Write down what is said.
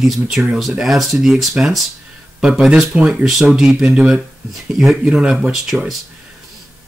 These materials. It adds to the expense, but by this point you're so deep into it, you don't have much choice.